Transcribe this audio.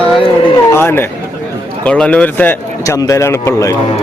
ആന്നെ കൊള്ളന്നൂരത്തെ ചന്തയിലാണ് ഇപ്പോൾ ഉള്ളത്.